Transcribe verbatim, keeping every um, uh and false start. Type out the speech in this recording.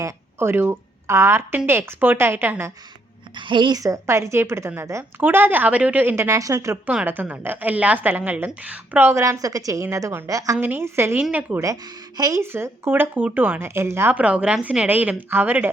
ഒരു ആർട്ടിന്റെ എക്സ്പേർട്ടായിട്ടാണ് ഹെയ്സ് പരിചയപ്പെടുത്തുന്നത്. കൂടാതെ അവരൊരു ഇന്റർനാഷണൽ ട്രിപ്പ് നടത്തുന്നുണ്ട് എല്ലാ സ്ഥലങ്ങളിലും പ്രോഗ്രാംസൊക്കെ ചെയ്യുന്നത് കൊണ്ട്. അങ്ങനെ സെലീനെ കൂടെ ഹെയ്സ് കൂടെ കൂട്ടുവാണ്. എല്ലാ പ്രോഗ്രാംസിനിടയിലും അവരുടെ.